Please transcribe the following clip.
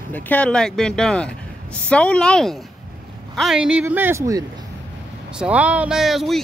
The Cadillac been done so long, I ain't even messed with it. So all last week,